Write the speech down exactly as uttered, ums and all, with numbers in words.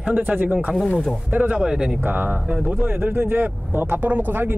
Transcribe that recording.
현대차 지금 강성노조 때려잡아야 되니까 노조 애들도 이제 밥 벌어먹고 살기.